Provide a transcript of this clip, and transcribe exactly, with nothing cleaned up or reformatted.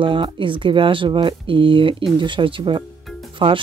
Из говяжьего и индюшачьего фарша.